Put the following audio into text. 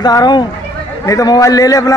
बता रहा हूँ, नहीं तो मोबाइल ले ले अपना।